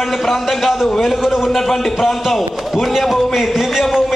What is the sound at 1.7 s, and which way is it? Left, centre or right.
A man's voice, centre.